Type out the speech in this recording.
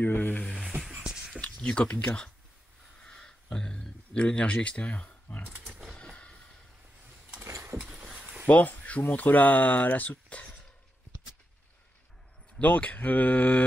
Du camping-car, de l'énergie extérieure. Voilà. Bon, je vous montre la soute. Donc,